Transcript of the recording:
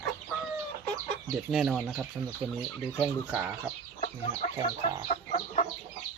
เด็ดแน่นอนนะครับสำหรับตัวนี้ดูแข้งดูขาครับนี่ฮะแข้งขา